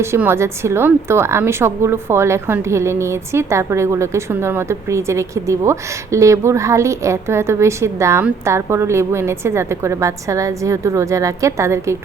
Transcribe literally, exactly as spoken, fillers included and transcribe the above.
বেশি মজা ছিল। তো আমি সবগুলো ফল এখন ঢেলে নিয়েছি, তারপর এগুলোকে সুন্দর মতো ফ্রিজে রেখে দিব। লেবুর হালি এত এত বেশি দাম, তারপরও লেবু এনেছে যাতে করে বাচ্চারা যেহেতু রোজা রাখে তাদেরকে একটু।